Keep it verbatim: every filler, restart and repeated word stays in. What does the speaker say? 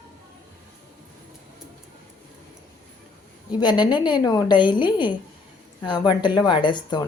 ఈ వెన్ననే నేను డైలీ వంటల్లో వాడేస్తూ.